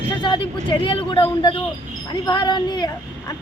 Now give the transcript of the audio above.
సాధింపు చర్యలు కూడా ఉండదు. పని భారాన్ని.